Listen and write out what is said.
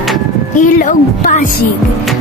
Ilog Pasig.